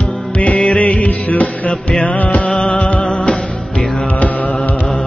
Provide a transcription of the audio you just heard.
मेरे यीशु का प्यार, प्यार।